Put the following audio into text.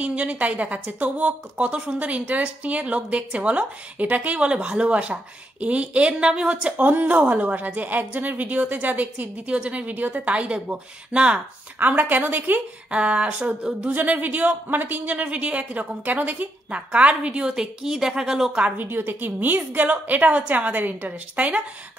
তিনজনই তাই দেখাচ্ছে, তবুও কত সুন্দর ইন্টারেস্ট নিয়ে লোক দেখছে বলো। এটাকেই বলে ভালোবাসা। এর নামই হচ্ছে অন্ধ ভালোবাসা, যে একজনের ভিডিওতে যা দেখছি দ্বিতীয় জনের ভিডিওতে তাই দেখবো না। আমরা কেন দেখি দুজনের ভিডিও, মানে তিনজনের ভিডিও একই রকম কেন দেখি না? কার ভিডিওতে কি দেখা গেল, কার ভিডিওতে কি মিস গেল, এটা হচ্ছে আমাদের ইন্টারেস্ট, তাই না?